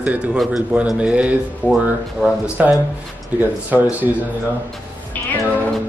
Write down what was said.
To whoever is born on May 8th or around this time, because it's Taurus season, you know. And